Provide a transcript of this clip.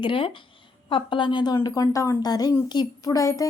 దగ్గరే పప్పులు అనేది వండుకుంటూ ఉంటారు. ఇంక ఇప్పుడైతే.